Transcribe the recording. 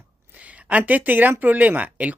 Ante este gran problema, el